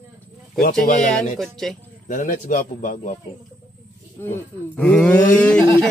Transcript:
Gwapo ba, Kotse niya yan, Lola Nets? kotse. Lola Nets, gwapo ba? Gwapo. Uy.